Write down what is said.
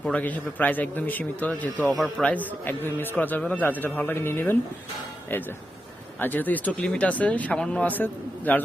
Product হিসেবে price একদমই সীমিত, যেহেতু অফার প্রাইস একদমই মিস করা যাবে না। যার যেটা ভালো লাগে নিয়ে নেবেন। এই যে, আর যেহেতু স্টক লিমিট আছে, সামান্য আছে, যার।